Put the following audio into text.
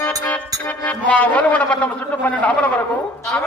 మా ఓలుగొండ పట్టణం చుట్టూ 12 ఆపల వరకు.